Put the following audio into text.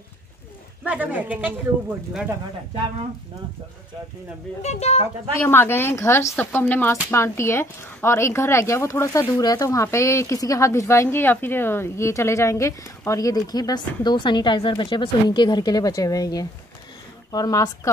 मैं तो मैं के कैसे दो बोल। बेटा बेटा चाय बनाओ ना, चाय पीना भी। हम आ गए हैं घर, सबको हमने मास्क बांट दिए है और एक घर रह गया, वो थोड़ा सा दूर है, तो वहाँ पे किसी के हाथ भिजवाएंगे या फिर ये चले जाएंगे। और ये देखिए बस 2 सैनिटाइज़र बचे, बस उन्हीं के घर के लिए बचे हुए हैं ये। और मास्क का।